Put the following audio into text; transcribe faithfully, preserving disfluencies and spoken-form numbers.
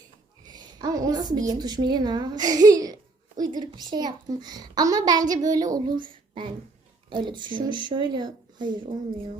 Ama o nasıl bir diyeyim? tutuş Milena? Uyduruk bir şey yaptım. Ama bence böyle olur. Ben öyle düşünüyorum. Şunu şöyle, hayır olmuyor.